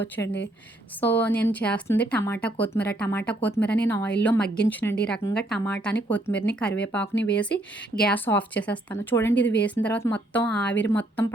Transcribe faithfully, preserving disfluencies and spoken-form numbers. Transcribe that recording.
వచ్చండి. సో నేను చేస్తుంది టమాటా కొత్తిమీర. టమాటా కొత్తిమీర నేను ఆయిల్లో మగ్గించనండి. ఈ రకంగా టమాటాని, కొత్తిమీరని, కరివేపాకుని వేసి గ్యాస్ ఆఫ్ చేసేస్తాను. చూడండి, ఇది వేసిన తర్వాత మొత్తం ఆవిరి మొత్తం.